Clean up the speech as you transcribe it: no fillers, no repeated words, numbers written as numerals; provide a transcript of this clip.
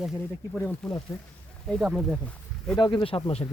দেখেন এটা কি পরিমাণ ফুল আছে, এইটা আপনার দেখেন, এটাও কিন্তু 7 মাসের।